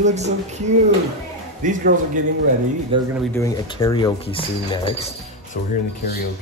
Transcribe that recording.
Looks so cute. These girls are getting ready. They're going to be doing a karaoke scene next. So we're here in the karaoke.